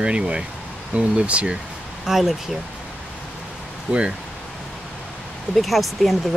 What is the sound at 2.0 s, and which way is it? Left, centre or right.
Speech, centre.